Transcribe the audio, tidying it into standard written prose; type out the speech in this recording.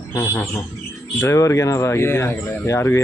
ಹಾಂ ಹಾಂ ಹಾಂ ಡ್ರೈವರ್ಗೆ ಏನಾರು ಆಗಿದೆಯಾ? ಯಾರಿಗೂ?